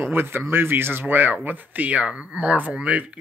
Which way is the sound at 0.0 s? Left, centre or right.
Right.